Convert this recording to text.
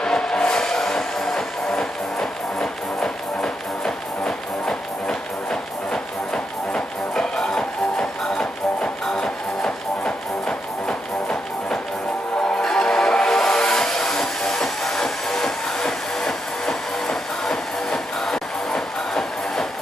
(no speech)